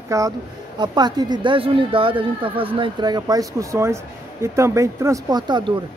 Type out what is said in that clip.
A partir de 10 unidades a gente está fazendo a entrega para excursões e também transportadora.